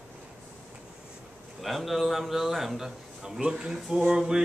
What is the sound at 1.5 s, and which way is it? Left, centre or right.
A man's voice, centre.